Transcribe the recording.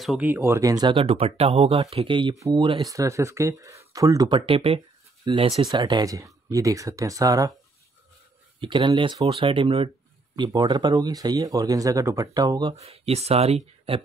होगी, ऑर्गेन्जा का दुपट्टा होगा, ठीक है। ये पूरा इस तरह से इसके फुल दुपट्टे पे लेसेस अटैच है, ये देख सकते हैं सारा। ये किरण less four side embroidery ये बॉर्डर पर होगी, सही है। ऑर्गेन्जा का दुपट्टा होगा। ये सारी।